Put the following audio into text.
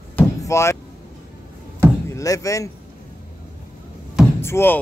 5, 11, 12.